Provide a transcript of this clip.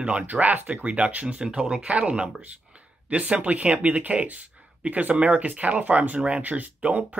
On drastic reductions in total cattle numbers. This simply can't be the case because America's cattle farms and ranchers don't